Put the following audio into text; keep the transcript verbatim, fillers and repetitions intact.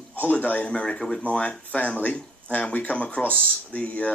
Holiday in America with my family, and we come across the uh,